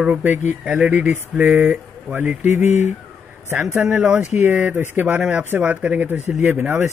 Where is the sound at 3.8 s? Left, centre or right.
Centre.